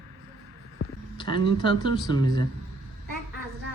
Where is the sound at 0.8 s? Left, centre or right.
Left.